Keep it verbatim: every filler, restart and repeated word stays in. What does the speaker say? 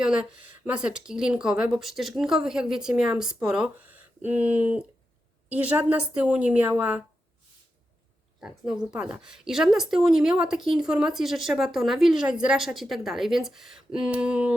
Maseczki glinkowe, bo przecież glinkowych, jak wiecie, miałam sporo. Mm, I żadna z tyłu nie miała... Tak, znowu pada. I żadna z tyłu nie miała takiej informacji, że trzeba to nawilżać, zraszać i tak dalej, więc mm,